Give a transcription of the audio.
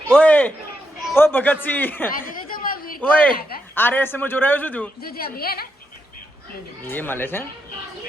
ઓય ઓ ભગતસિંહ, ઓય, RSM માં જોડાયો છું તું? એ મળે છે.